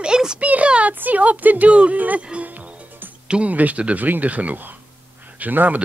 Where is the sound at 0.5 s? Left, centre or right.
Right.